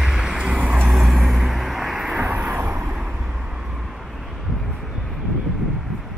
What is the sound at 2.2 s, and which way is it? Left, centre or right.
Vehicle, right.